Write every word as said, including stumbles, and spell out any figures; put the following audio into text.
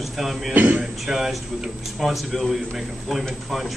As town manager, I am charged with the responsibility to make employment contracts.